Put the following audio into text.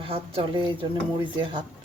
হাত চলে, এই জন্য মরিচে হাত।